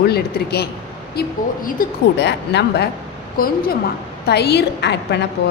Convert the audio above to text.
எடுத்திருக்கேன். இப்போது இது கூட நம்ம கொஞ்சமாக தயிர் ஆட் பண்ண போகிறோம்.